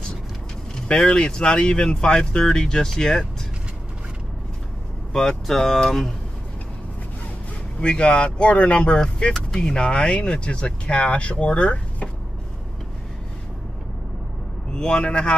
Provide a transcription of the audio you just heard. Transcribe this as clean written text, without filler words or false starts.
Barely, it's not even 5:30 just yet. But we got order number 59, which is a cash order. 1.5